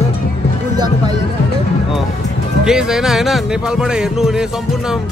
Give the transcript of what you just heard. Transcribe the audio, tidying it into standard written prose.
पुल जानु पाइएन होइन। केही छैन होइन, नेपालबाट हेर्नु हुने सम्पूर्ण।